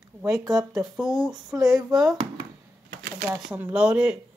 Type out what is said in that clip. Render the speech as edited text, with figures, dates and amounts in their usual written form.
Wake up the food flavor. I got some loaded.